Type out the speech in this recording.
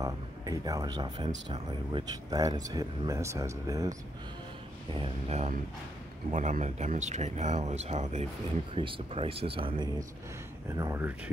$8 off instantly, which that is hit and miss as it is. And what I'm going to demonstrate now is how they've increased the prices on these in order to